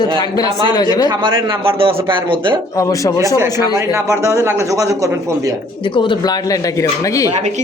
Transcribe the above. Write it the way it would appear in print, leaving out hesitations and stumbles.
থাকবে না, সেল হয়ে যাবে। খামারের নাম্বার দেওয়া আছে পায়ের মধ্যে। অবশ্যই অবশ্যই অবশ্যই। খামারের নাম্বার দেওয়া আছে, লাগলে যোগাযোগ করবেন ফোন দিয়ে। যে কবুতর ব্লাড লাইনটা কিরকম নাকি? আমি কি।